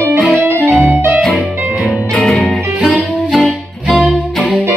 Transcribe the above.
(no speech)